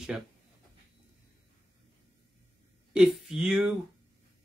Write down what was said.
If you